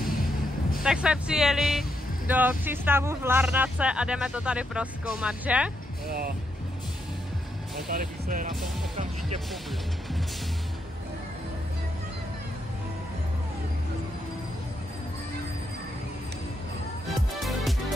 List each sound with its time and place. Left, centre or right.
0.8 s speech: centre
6.0 s speech: right
7.9 s speech: right
17.4 s music: centre